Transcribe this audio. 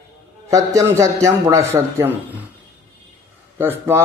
சத்தியம் சத்தியம் புனஃசத்தியம். தஸ்மா.